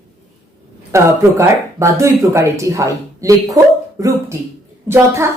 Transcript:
প্রকার বা দুই প্রকার এটি হয়। লেখ্য রূপটি যথা।